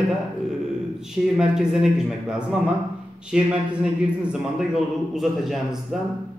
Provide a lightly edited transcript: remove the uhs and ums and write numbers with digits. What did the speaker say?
Da şehir merkezlerine girmek lazım ama şehir merkezine girdiğiniz zaman da yolu uzatacağınızdan.